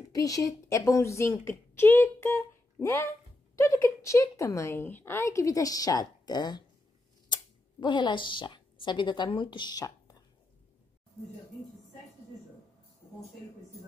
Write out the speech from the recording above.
Pinscher é bonzinho, critica, né? Tudo critica, mãe. Ai, que vida chata. Vou relaxar. Essa vida tá muito chata. No dia 27 de junho, o Conselho precisa.